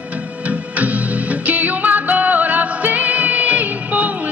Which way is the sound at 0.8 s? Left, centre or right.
Right.